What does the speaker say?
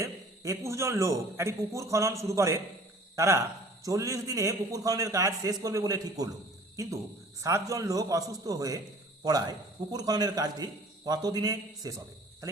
21 জন লোক একটি পুকুর খনন শুরু করে। তারা 40 দিনে পুকুর খননের কাজ শেষ করবে বলে ঠিক করলো, কিন্তু 7 জন লোক অসুস্থ হয়ে পড়ায় পুকুর খননের কাজটি কত দিনে শেষ হবে? তাহলে।